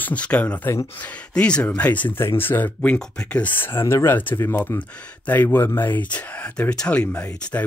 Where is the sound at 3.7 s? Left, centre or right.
Left; by 7.3 s centre.